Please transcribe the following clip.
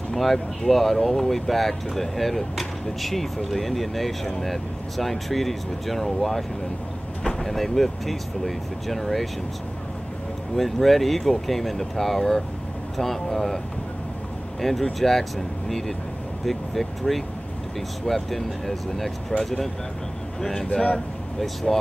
My blood all the way back to the head of the chief of the Indian Nation that signed treaties with General Washington, and they lived peacefully for generations. When Red Eagle came into power, Andrew Jackson needed a big victory to be swept in as the next president, and they slaughtered.